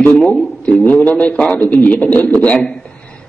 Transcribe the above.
Tôi muốn thì nó mới có được cái dĩa bánh ướt để tôi ăn.